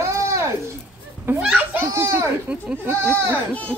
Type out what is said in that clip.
Yes! Yes!